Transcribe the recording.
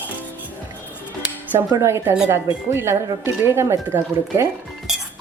ಸಂಪೂರ್ಣವಾಗಿ ತಣ್ಣಗಾಗಬೇಕು, ಇಲ್ಲಾಂದರೆ ರೊಟ್ಟಿ ಬೇಗ ಮೆತ್ತಗಾಗ್ಬಿಡುತ್ತೆ.